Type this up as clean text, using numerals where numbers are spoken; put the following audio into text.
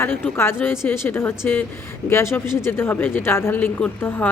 আর একটু কাজ রয়েছে, সেটা হচ্ছে গ্যাস অফিসে যেতে হবে, যেটা আধার লিঙ্ক করতে হয়।